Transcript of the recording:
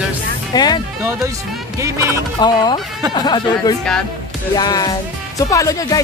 And Dodoy's Gaming. Oo. Dodoy's. Yan. So follow nyo guys.